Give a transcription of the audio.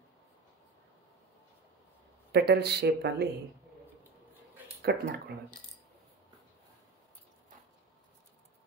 Petal ಶೇಪಲ್ಲಿ cut ಮಾಡ್ಕೊಳ್ಬೇಕು.